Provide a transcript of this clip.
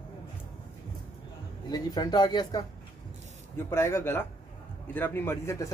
ये जी फ्रंट आ गया इसका, जो ऊपर आएगा गला, इधर अपनी मर्जी से टसल।